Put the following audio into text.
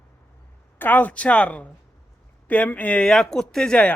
Culture ইয়া করতে যায়।